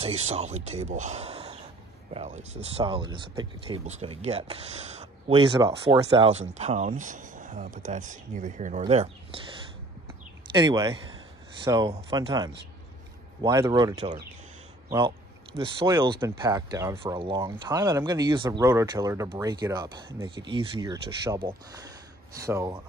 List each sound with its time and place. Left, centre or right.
0.0 s speech: right
10.5 s speech: centre